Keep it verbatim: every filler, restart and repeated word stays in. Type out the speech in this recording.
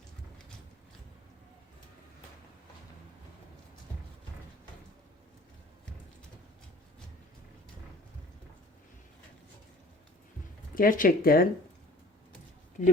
Gerçekten.